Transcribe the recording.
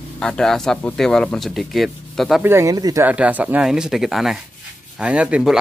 Ada asap putih walaupun sedikit. Tetapi yang ini tidak ada asapnya, ini sedikit aneh. Hanya timbul.